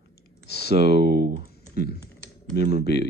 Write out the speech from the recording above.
So, memorabilia.